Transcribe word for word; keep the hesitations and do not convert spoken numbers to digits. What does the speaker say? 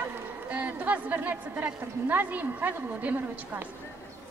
Е, До вас звернеться директор гімназії Михайло Володимирович Каспів.